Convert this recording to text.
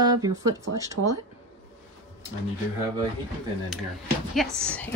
Your foot flush toilet. And you do have a heating vent in here. Yes.